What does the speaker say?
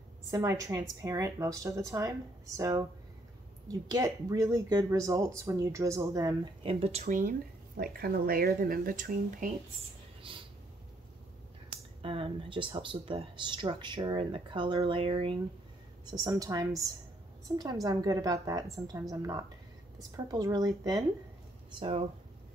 Semi-transparent most of the time. So you get really good results when you drizzle them in between, like kind of layer them in between paints. It just helps with the structure and the color layering. So sometimes I'm good about that and sometimes I'm not. This purple's really thin, so